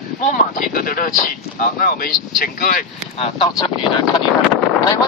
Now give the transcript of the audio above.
摸马蹄阁的乐趣。好，那我们请各位到这里来看一看台湾。